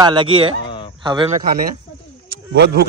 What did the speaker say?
अलग ही है हवे में खाने, बहुत भूख।